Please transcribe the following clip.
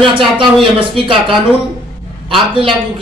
कहना चाहता हूं, एमएसपी का कानून आपने लागू।